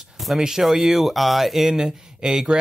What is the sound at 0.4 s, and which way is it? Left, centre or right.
Speech, centre.